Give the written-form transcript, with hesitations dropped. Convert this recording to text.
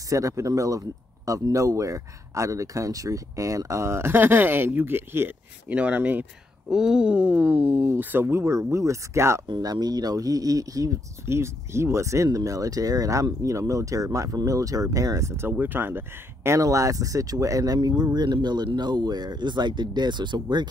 Set up in the middle of nowhere out of the country, and you get hit. You know what I mean? Ooh, so we were scouting. I mean, you know, he was in the military, and I'm, you know, military from military parents, and so we're trying to analyze the situation. And I mean, we were in the middle of nowhere. It's like the desert. So where